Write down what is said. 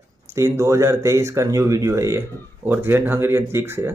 3/2023 का new video है ये, और giant Hungarian chicks है।